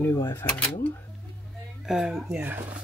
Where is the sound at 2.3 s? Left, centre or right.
Right.